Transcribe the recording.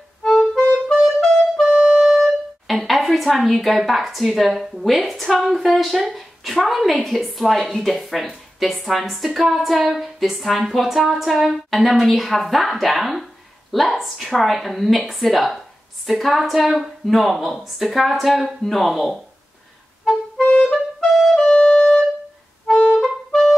And every time you go back to the with tongue version, try and make it slightly different. This time staccato, this time portato. And then when you have that down, let's try and mix it up. Staccato, normal, staccato, normal.